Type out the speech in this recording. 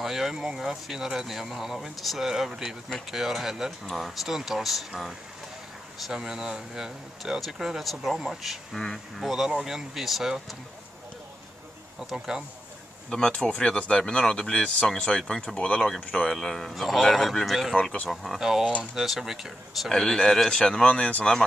Han gör ju många fina räddningar, men han har väl inte så där överdrivet mycket att göra heller. Nej. Stundtals. Nej. Så jag menar, jag tycker det är en rätt så bra match. Båda lagen visar ju att de kan. De här två fredagsderbyna då, det blir säsongens höjdpunkt för båda lagen förstår jag, eller? Då lär det väl bli mycket folk och så. Ja, det ska bli kul. Det ska bli Eller känner man i en sån här match?